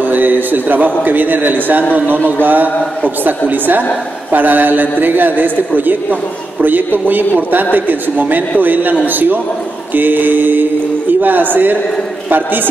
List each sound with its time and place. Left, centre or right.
0.1 s a man's voice: right